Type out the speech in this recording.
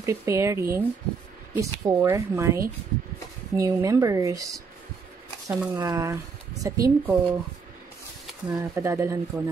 Preparing is for my new members sa team ko na padadalhan ko.